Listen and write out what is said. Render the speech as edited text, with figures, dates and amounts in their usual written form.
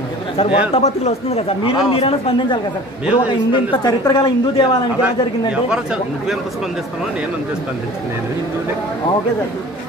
Sir వార్తాపత్రికలు వస్తుంది కదా సార్, మీరైనా స్పందించాలి కదా సార్. ఇప్పుడు ఒక ఇంత చరిత్ర గల హిందూ దేవాలయానికి ఎలా జరిగిందంటే ఎవరు నువ్వెంత స్పందిస్తున్నావు, నేను అంతే స్పందించాను. నేను హిందువులే. Okay sir.